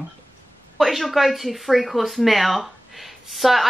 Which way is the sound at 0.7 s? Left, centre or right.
Centre.